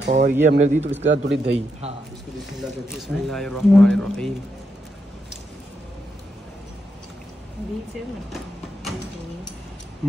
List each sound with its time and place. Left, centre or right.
0.0 s speech: right
1.0 s speech: right
2.9 s a man's voice: centre